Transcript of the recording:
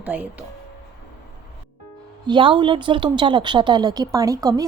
येतो. या उलट जर तुमच्या लक्षात आलं की पाणी कमी